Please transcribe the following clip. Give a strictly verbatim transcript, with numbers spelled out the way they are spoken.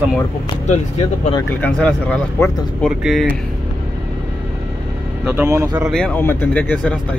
A mover poquito a la izquierda para que alcancen a cerrar las puertas, porque de otro modo no cerrarían o me tendría que hacer hasta